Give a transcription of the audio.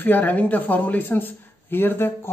If you are having the formulations here, the